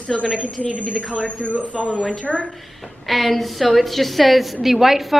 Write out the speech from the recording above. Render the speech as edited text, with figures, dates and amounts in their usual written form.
Still gonna continue to be the color through fall and winter. And so it just says the White